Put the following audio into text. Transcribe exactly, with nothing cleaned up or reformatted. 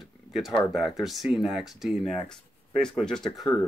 guitar back. There's C necks, D necks, basically just a curve.